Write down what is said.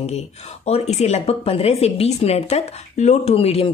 और इसे लगभग 15 से 20 मिनट तक लो टू मीडियम।